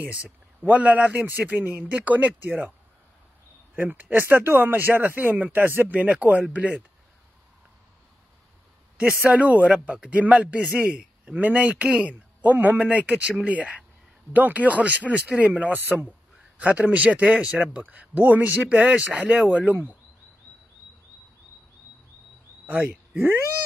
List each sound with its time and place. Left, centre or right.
0.0 s speech: centre
3.7 s speech: right
5.9 s speech: right
8.9 s a man's voice: right